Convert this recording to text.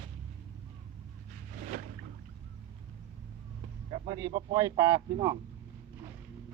ครับ มื้อนี้บ่ปล่อยปลาพี่น้อง